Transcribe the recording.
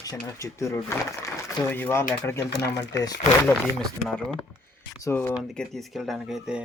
Chittoor road. So ఇవాళ ఎక్కడికి వెళ్తున్నామంటే స్టోర్లో బియ్యం ఇస్తున్నారు. సో అందుకే తీసుకెళ్ళడానికి అయితే.